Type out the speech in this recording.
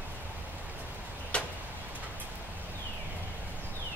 (no speech)